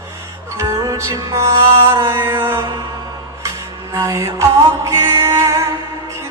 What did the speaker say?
울지 말아요. 나의 어깨에.